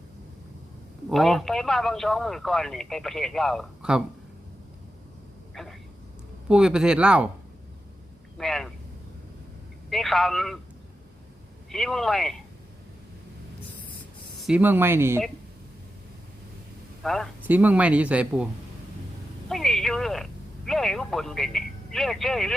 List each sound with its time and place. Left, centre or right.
1.1 s speech: centre
5.6 s vehicle: centre
6.5 s speech: centre
8.4 s speech: centre
9.9 s speech: centre
11.7 s speech: centre
14.4 s speech: centre
17.0 s speech: centre
19.5 s speech: centre